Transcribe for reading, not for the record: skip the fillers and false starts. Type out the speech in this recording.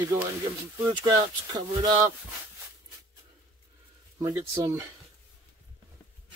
Go ahead and give them some food scraps, cover it up. I'm gonna get some.